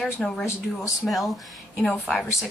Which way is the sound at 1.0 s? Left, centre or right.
Centre.